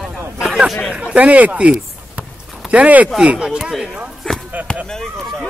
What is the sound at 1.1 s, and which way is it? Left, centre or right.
Speech, right.